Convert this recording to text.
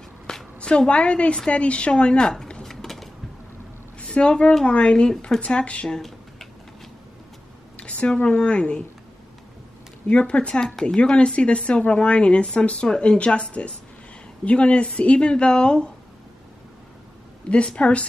So why are they steady showing up? Silver lining, protection. Silver lining. You're protected. You're going to see the silver lining in some sort of injustice. You're going to see, even though this person